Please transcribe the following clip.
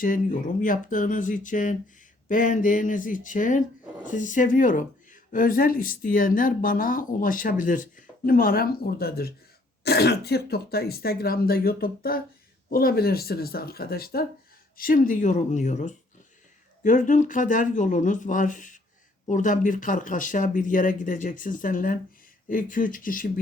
Yorum yaptığınız için, beğendiğiniz için sizi seviyorum. Özel isteyenler bana ulaşabilir. Numaram oradadır. TikTok'ta, Instagram'da, YouTube'da bulabilirsiniz arkadaşlar. Şimdi yorumluyoruz. Gördüğün kadar yolunuz var. Buradan bir kargaşa bir yere gideceksin senle. 2-3 kişi.